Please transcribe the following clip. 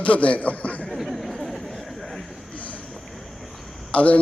നേരം. അത്.